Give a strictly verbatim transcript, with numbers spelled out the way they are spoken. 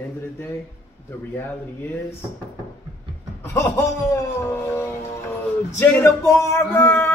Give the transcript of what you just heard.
End of the day, the reality is, oh, Jay the Barber!